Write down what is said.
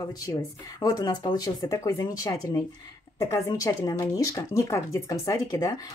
Получилось. Вот у нас получился такая замечательная манишка, не как в детском садике, да.